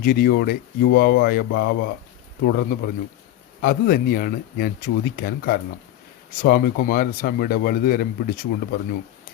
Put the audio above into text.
പുഞ്ചിരിയോടെ യുവാവായ ബാവ തുടർന്ന് പറഞ്ഞു, അത് തന്നെയാണ് ഞാൻ ചോദിക്കാൻ കാരണം. സ്വാമി കുമാരസ്വാമിയുടെ വലതുകരം പിടിച്ചുകൊണ്ട് പറഞ്ഞു.